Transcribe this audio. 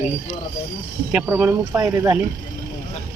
त्याप्रमाणे मग पायऱ्या झाले.